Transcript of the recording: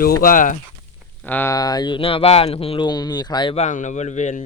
ดูว่า อยู่หน้าบ้านของลุงมีใครบ้างนะบริเวณ